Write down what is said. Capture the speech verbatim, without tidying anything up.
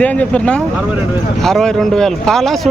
ఏం చెప్పినా? అరవై రెండు వేలు. పాలా?